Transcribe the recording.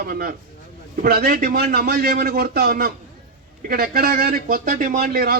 అన్నారు. ఇప్పుడు అదే డిమాండ్ అమలు చేయమని కోరుతా ఉన్నాం. ఇక్కడ ఎక్కడా కానీ కొత్త డిమాండ్లు ఈ